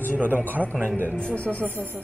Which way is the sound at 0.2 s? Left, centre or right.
Right.